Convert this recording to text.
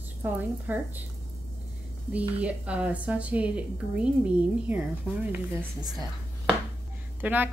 It's falling apart. The sauteed green bean here. Why don't I do this instead? They're not